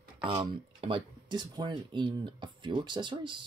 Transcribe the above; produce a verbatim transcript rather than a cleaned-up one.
Um, am I disappointed in a few accessories?